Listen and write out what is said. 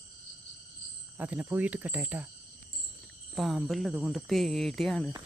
അതിനെ പോയി എടുക്കട്ടെ ഏട്ടാ. പാമ്പുള്ളത് കൊണ്ട് പേടിയാണ്.